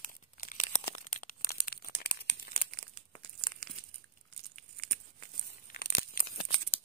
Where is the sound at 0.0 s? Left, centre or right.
Left.